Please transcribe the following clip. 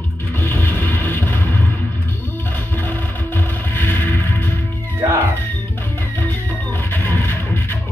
God.